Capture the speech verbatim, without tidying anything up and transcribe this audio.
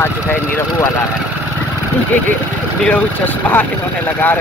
जो है निरहू वाला है, निरहू चश्मा इन्होंने लगा।